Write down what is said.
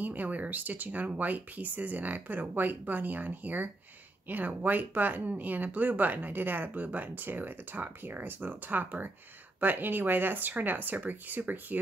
And we were stitching on white pieces, and I put a white bunny on here and a white button and a blue button. I did add a blue button too at the top here as a little topper. But anyway, that's turned out super, super cute.